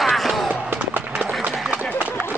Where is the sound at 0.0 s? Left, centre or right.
Centre.